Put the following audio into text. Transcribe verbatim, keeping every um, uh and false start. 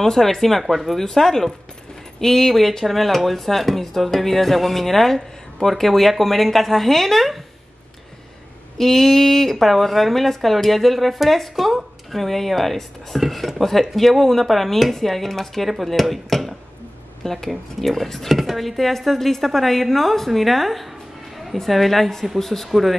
Vamos a ver si me acuerdo de usarlo. Y voy a echarme a la bolsa mis dos bebidas de agua mineral porque voy a comer en casa ajena. Y para ahorrarme las calorías del refresco, me voy a llevar estas. O sea, llevo una para mí. Si alguien más quiere, pues le doy una. La que llevo extra. Isabelita, ¿ya estás lista para irnos? Mira. Isabel, ay, se puso oscuro.